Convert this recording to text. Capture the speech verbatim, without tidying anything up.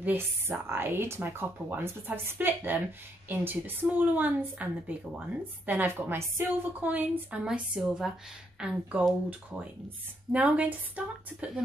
This side, my copper ones, but I've split them into the smaller ones and the bigger ones. Then I've got my silver coins and my silver and gold coins. Now I'm going to start to put them